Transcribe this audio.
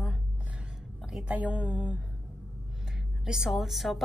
Makita yung results. So,